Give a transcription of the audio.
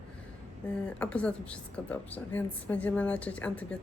A poza tym wszystko dobrze, więc będziemy leczyć antybiotykami.